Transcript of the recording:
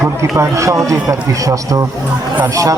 Goalkeeper সহজেই তার বিশ্বস্ত তার।